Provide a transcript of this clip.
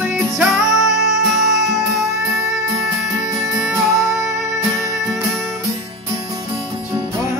Time.